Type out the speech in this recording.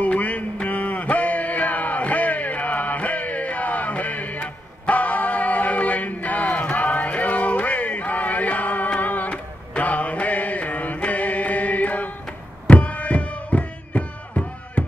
Winner, hey ya, hey ya, hey ya, hey ya. Hi winner, hi away, hi ya, ya hey ya, hey ya. Hi winner, hi.